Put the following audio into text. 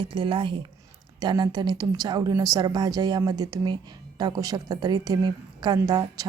घेतलेला आहे. त्यानंतर तुमच्या आवडीनुसार भाज्या यामध्ये तुम्ही टाकू शकता. तर इथे मी कांदा छान.